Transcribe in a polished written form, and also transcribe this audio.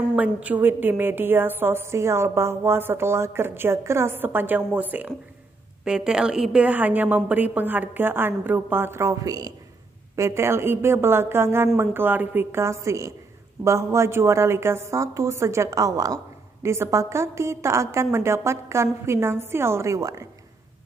Mencuit di media sosial bahwa setelah kerja keras sepanjang musim, PT LIB hanya memberi penghargaan berupa trofi. PT LIB belakangan mengklarifikasi bahwa juara Liga 1 sejak awal disepakati tak akan mendapatkan financial reward.